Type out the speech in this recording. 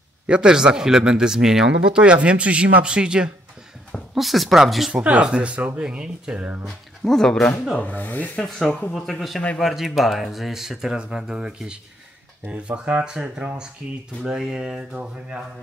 Ja też za chwilę będę zmieniał, no bo to ja wiem, czy zima przyjdzie. No se sprawdzisz po prostu. Sprawdzę sobie, nie? I tyle, no. No dobra. No dobra, no jestem w szoku, bo tego się najbardziej bałem, że jeszcze teraz będą jakieś wahacze, drążki, tuleje do wymiany.